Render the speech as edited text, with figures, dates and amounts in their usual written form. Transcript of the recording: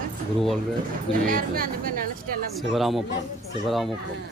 குருவாழ்க குருவே. சிவராமபுரம், சிவராமபுரம்.